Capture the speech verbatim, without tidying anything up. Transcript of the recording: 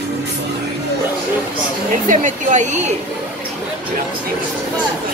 Él se metió ahí.